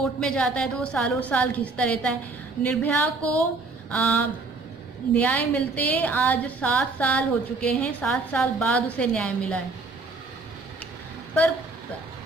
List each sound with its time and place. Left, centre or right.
0.2 s a woman's voice: centre